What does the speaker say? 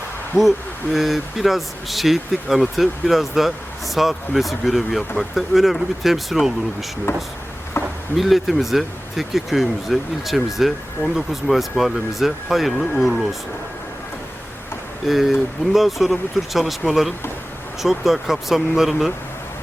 Bu biraz şehitlik anıtı, biraz da saat kulesi görevi yapmakta. Önemli bir temsil olduğunu düşünüyoruz. Milletimize, Tekkeköy'ümüze, ilçemize, 19 Mayıs mahallemize hayırlı uğurlu olsun. Bundan sonra bu tür çalışmaların çok daha kapsamlarını